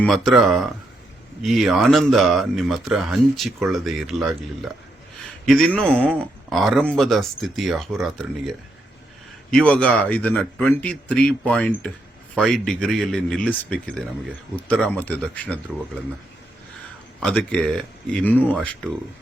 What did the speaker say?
ನಿಮ್ಮ ಹತ್ರ ಈ ಆನಂದ ನಿಮ್ಮ ಹತ್ರ ಹಂಚಿಕೊಳ್ಳದೆ ಇರಲಾಗಲಿಲ್ಲ. ಇದಿನ್ನೂ ಆರಂಭದ ಸ್ಥಿತಿ ಅಹೋರಾತ್ರನಿಗೆ. ಇವಾಗ ಇದನ್ನು 23.5 ಡಿಗ್ರಿಯಲ್ಲಿ ನಿಲ್ಲಿಸಬೇಕಿದೆ ನಮಗೆ ಉತ್ತರ ಮತ್ತು ದಕ್ಷಿಣ ಧ್ರುವಗಳನ್ನು. ಅದಕ್ಕೆ ಇನ್ನೂ ಅಷ್ಟು.